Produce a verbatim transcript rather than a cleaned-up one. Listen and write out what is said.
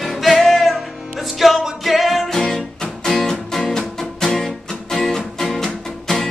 And then let's go again.